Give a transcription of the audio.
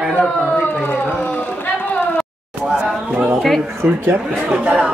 On va rentrer le creux 4 parce que.